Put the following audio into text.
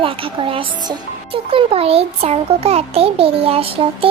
দেখা করে আসছি। কিছুক্ষণ পরে জাংকুক আর তে বেরিয়ে আসলো। তে।